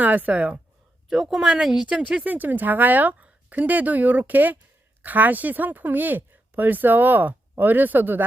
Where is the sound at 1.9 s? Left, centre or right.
Right.